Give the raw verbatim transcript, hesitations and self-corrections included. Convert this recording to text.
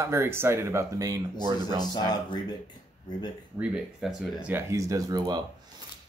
Not very excited about the main War of the Realms. Saad Riebeck. Riebeck. Riebeck, that's who it is. Yeah, he does real well.